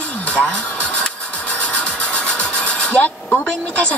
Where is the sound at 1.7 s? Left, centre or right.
Centre.